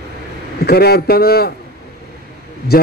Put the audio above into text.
खऱ्या अर्थानं.